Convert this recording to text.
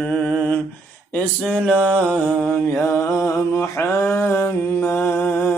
Islam ya Muhammad.